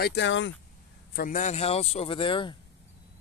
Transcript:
Right down from that house over there.